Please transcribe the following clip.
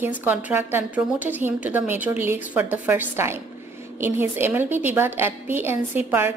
Contract and promoted him to the major leagues for the first time. In his MLB debut at PNC Park.